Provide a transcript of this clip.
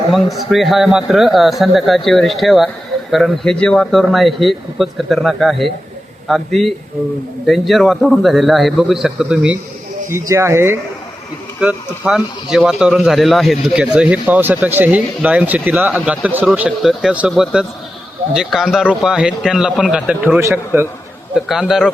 मग स्प्रे हा मात्र संध्याकाळच्या वेळेस ठेवा, कारण हे जे वातावरण आहे हे खूपच खतरनाक आहे. अगदी डेंजर वातावरण झालेलं आहे. बघू शकता तुम्ही, ही जे आहे इतकं तुफान जे वातावरण झालेलं आहे धुक्याचं, हे पावसापेक्षाही डाळिंब शेतीला घातक ठरू शकतं. त्यासोबतच जे कांदा रोपं आहेत त्यांना पण घातक ठरू शकतं. तर कांदा रोप.